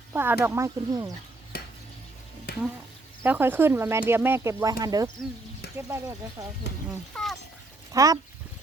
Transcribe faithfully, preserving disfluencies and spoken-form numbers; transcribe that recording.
ก็เอาดอกไม้ขึ้นหิ้งอะ ฮะแล้วค่อยขึ้นมาแม่เดียวแม่เก็บไว้ฮันเด้อ อืมเก็บใบรถแล้วเขา อืม ครับ